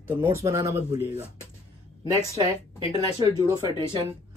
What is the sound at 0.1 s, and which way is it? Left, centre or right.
Speech, centre.